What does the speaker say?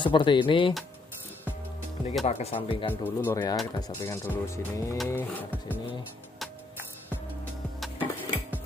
Seperti ini. Ini kita kesampingkan dulu lur ya, kita sampingkan dulu sini, ke sini.